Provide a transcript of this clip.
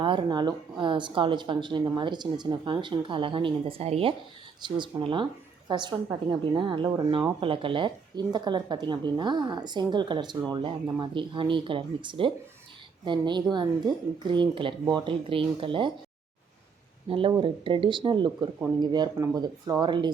யாருனாலும் college function, இந்த மாதிரி சின்ன சின்ன ஃபங்க்ஷனுக்கு அழகாக நீங்கள் இந்த சாரியை சூஸ் பண்ணலாம். ஃபர்ஸ்ட் ஒன் பார்த்திங்க அப்படின்னா நல்ல ஒரு நாப்பழ கலர். இந்த கலர் பார்த்திங்க அப்படின்னா செங்கல் கலர் சொல்லுவோம்ல, அந்த மாதிரி honey colour mixed. தென் இது வந்து green colour, bottle green colour. நல்ல ஒரு ட்ரெடிஷ்னல் லுக் இருக்கும் நீங்கள் வேர் பண்ணும்போது. ஃப்ளாரல்.